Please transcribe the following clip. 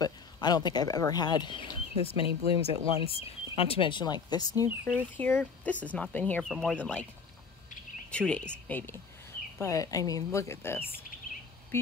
But I don't think I've ever had this many blooms at once. Not to mention like this new growth here. This has not been here for more than like 2 days, maybe. But I mean, look at this.